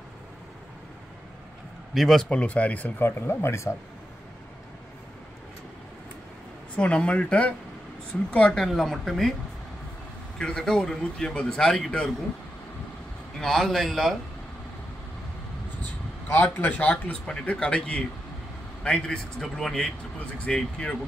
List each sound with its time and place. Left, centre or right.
2.0 s a woman's voice: centre
2.2 s speech: centre; by 3.7 s left
6.8 s speech: centre
8.5 s a woman's voice: centre
10.4 s speech: centre
13.4 s a woman's voice: centre
16.3 s speech: left
16.9 s speech: centre